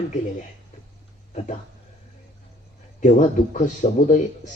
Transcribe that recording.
केलेले आहेत. आता तेव्हा दुःख समुदय.